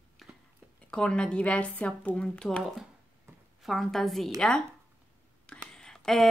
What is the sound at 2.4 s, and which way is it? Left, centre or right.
Speech, centre.